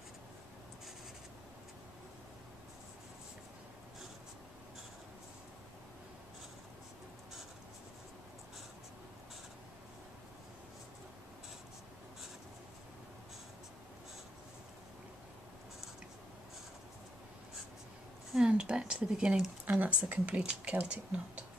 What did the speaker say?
And back to the beginning, and that's the completed Celtic knot.